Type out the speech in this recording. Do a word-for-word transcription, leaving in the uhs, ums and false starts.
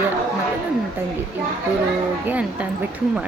ಮತ್ತು ನನ್ನ ತಂಗಿ ಇಬ್ಬರಿಗೆ ಅಂತ ಅಂದ್ಬಿಟ್ಟು.